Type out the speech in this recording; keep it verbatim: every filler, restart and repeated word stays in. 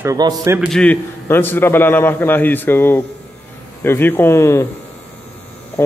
Eu gosto sempre de, antes de trabalhar na marca na risca, eu, eu vim com, com